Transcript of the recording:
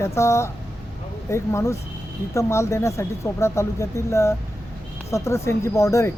त्याचा एक माणूस इथं माल देण्यासाठी चोपडा तालुक्यातील सत्रसेनची बॉर्डर आहे.